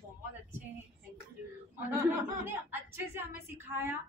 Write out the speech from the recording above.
बहुत अच्छे हैं। Thank you. और इतने अच्छे से हमें सिखाया।